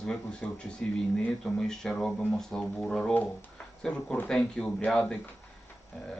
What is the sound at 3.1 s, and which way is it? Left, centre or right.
Speech, left.